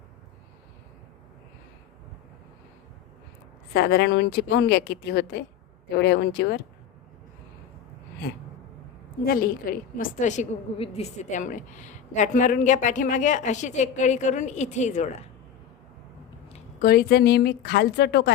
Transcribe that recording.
साधारण उंची पाहून घ्या किती होते तेवढ्या उंचीवर. झाली ही कळी मस्त अशी गुबगुबीत दिसते. त्यामुळे गाठ मारून घ्या पाठीमागे, अशीच एक कळी करून इथेही जोडा. कळीचं नेहमी खालचं टोक.